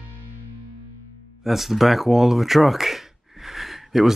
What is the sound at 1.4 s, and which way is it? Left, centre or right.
Speech, centre.